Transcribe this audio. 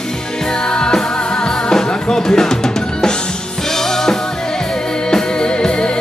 La coppia.